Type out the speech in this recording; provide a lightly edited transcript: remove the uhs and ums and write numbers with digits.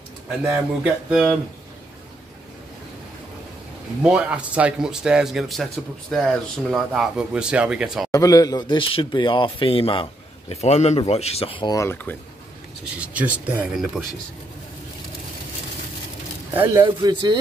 And then we'll get them. Might have to take them upstairs and get them set up upstairs or something like that, but we'll see how we get on. Have a look, look, this should be our female. If I remember right, she's a harlequin. So she's just there in the bushes. Hello, pretty.